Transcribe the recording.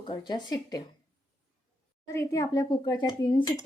कुकरच्या शिट्ट्या. तर इथे आपल्या कुकरच्या 3 शिट्ट्या.